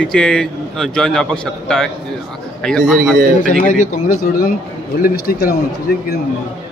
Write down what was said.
Join जावपाक शकता. तेजेर कितें? की काँग्रेस सोडून व्हडली मिस्टेक केला म्हणून तुजें कितें म्हणणें?